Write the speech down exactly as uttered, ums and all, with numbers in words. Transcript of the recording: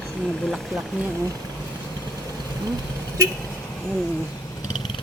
Mga bulaklak niya, oh. Hmm? Ayan, oh.